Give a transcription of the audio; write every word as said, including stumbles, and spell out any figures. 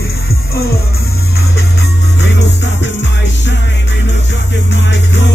Uh, ain't no stopping my shine, ain't no jocking my glow.